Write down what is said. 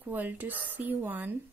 Equal to C1.